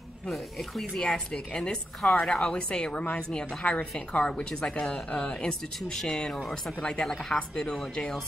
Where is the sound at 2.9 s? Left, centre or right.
Left.